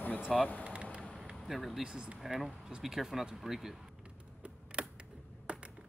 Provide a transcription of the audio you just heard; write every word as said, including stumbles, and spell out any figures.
On the top that releases the panel. Just be careful not to break it.